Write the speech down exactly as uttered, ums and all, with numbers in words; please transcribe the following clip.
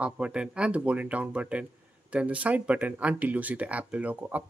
Up button and the volume down button, then the side button until you see the Apple logo up.